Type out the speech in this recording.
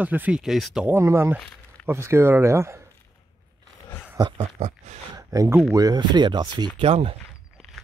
Jag skulle fika i stan, men varför ska jag göra det? En god fredagsfikan.